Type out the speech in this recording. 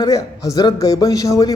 Hazrat Gaiban Shah Wali.